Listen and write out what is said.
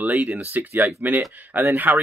Lead in the 68th minute, and then Harry